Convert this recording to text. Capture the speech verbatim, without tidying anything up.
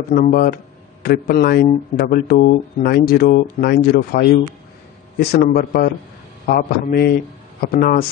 Number triple nine double two nine zero nine zero five, इस number पर आप हमें अपना।